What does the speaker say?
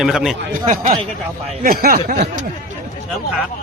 ไหมครับนี่ ไม่ก็จะเอาไป เสริมขา